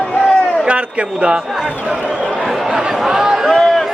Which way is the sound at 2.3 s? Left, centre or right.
Centre.